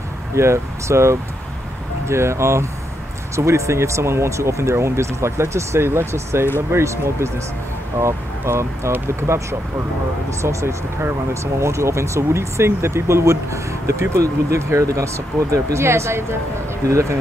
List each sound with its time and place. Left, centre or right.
0.4 s speech: right